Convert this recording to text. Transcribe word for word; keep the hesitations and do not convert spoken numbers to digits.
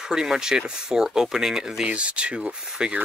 Pretty much it for opening these two figures.